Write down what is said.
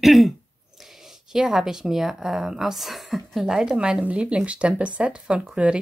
Hier habe ich mir aus leider meinem Lieblingsstempelset von Cool.